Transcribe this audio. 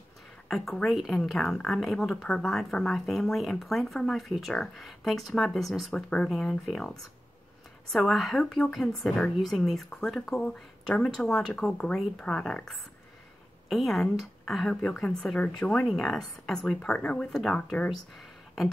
A great income. I'm able to provide for my family and plan for my future thanks to my business with Rodan and Fields. So I hope you'll consider using these clinical dermatological grade products. And I hope you'll consider joining us as we partner with the doctors and